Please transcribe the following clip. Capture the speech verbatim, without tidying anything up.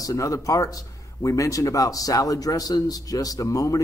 And other parts. We mentioned about salad dressings just a moment.